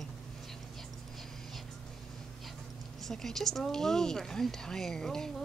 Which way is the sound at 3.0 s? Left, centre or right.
Centre.